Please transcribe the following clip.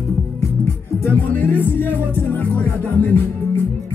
Temọ ni rre isi ye ẹvbo ọtẹn na kọ ya da nene.